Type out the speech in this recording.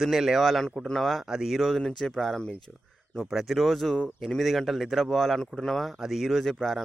పొద్దున్నే లేవాలనుకుంటున్నావా? అది ఈ రోజు నుంచే ప్రారంభించు. నువ్వు ప్రతిరోజు 8 గంటలు నిద్రపోవాలనుకుంటున్నావా? అది ఈ రోజే ప్రారంభించు.